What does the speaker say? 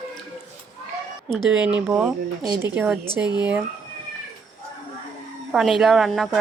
ধুয়ে নিব। এইদিকে হচ্ছে গিয়ে পানিলাউ রান্না করা।